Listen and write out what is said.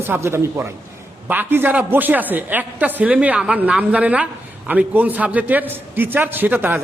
Subject আমি পড়াই। বাকি যারা বসে আছে একটা ছেলে মেয়ে আমার নাম জানে না, আমি কোন সাবজেক্টের টিচার সেটা তারা।